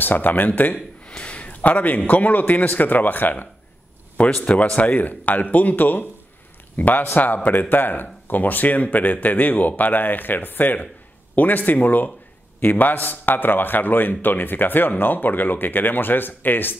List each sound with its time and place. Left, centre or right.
0.0 s a man's voice: left
0.7 s a sound: centre
2.0 s a man's voice: left
4.2 s a man's voice: left